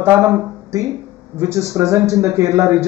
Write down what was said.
Pathanamthitta, which is present in the Kerala region.